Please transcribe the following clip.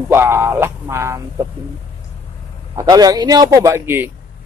Walah, mantep ini. Nah, kalau yang ini apa, Mbak Iki?